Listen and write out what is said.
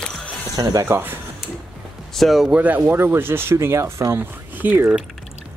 Let's turn it back off. So where that water was just shooting out from here,